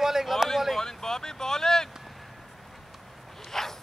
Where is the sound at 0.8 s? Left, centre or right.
Centre.